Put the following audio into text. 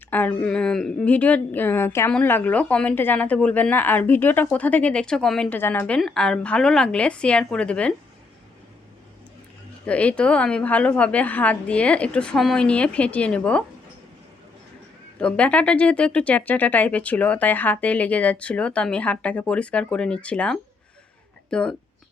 আর video কেমন লাগলো কমেন্টে জানাতে ভুলবেন না। আর ভিডিওটা কোথা থেকে দেখছো কমেন্টে জানাবেন, আর ভালো লাগলে শেয়ার করে দেবেন। তো এই তো আমি ভালোভাবে হাত দিয়ে একটু সময় নিয়ে ফেটিয়ে নেব। তো ব্যাটারটা যেহেতু একটু চ্যাটচ্যাটা টাইপের ছিল, তাই হাতে লেগে যাচ্ছিলো, তো আমি হাতটাকে পরিষ্কার করে নিচ্ছিলাম। তো।